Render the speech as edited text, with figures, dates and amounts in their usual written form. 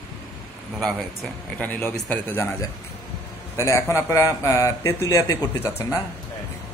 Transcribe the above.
ধরা হয়েছে, এটা নিলেও বিস্তারিত জানা যায়। তাহলে এখন আপনারা তেঁতুলিয়াতে করতে চাচ্ছেন না?